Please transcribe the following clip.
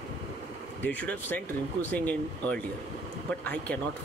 They should have sent Rinku Singh in earlier, but I cannot